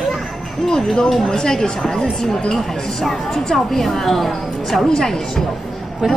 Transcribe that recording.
因为我觉得我们现在给小孩子的记录真的还是少，就照片啊，小录像也是有。回头。